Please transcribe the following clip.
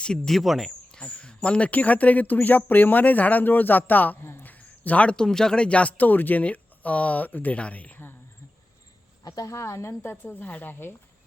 सिद्धी पण आहे. मला नक्की खात्री आहे की तुम्ही ज्या प्रेमाने झाडांजवळ जाता, झाड तुमच्याकडे जास्त ऊर्जेने देणार आहे. हां, आता हा अनंताचं झाड आहे.